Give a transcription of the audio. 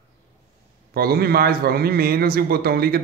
Volume mais, volume menos e o botão liga.